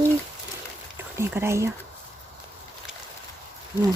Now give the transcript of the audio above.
ดอกนี้ก็ได้อยู่